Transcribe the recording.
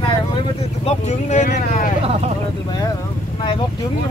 Này mới bóc trứng lên đây này. Từ bé này bóc trứng.